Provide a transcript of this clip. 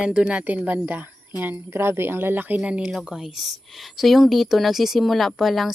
Nandun natin banda. Yan, grabe, ang lalaki na nila, guys. So, yung dito, nagsisimula pa lang.